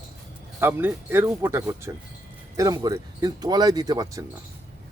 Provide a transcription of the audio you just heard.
আপনি এর উপরটা করছেন এরম করে, কিন্তু তলায় দিতে পারছেন না।